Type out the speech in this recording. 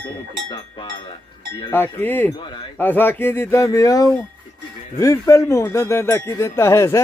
Aqui, as vaquinhas de Damião vivem pelo mundo, andando aqui dentro da reserva.